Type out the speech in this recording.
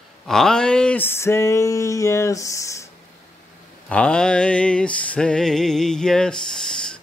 I say yes. I say yes.